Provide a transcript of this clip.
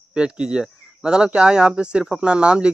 Paste कीजिए। मतलब क्या है, यहाँ पे सिर्फ अपना नाम लिख।